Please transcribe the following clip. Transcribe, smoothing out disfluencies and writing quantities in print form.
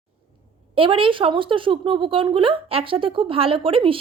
এবার এই সমস্ত শুকনো উপকরণগুলো একসাথে খুব ভালো করে মিশিয়ে।